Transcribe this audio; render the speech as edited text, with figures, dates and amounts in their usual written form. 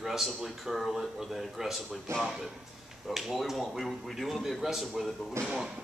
Aggressively curl it or they aggressively pop it. But what we want, we do want to be aggressive with it, but we want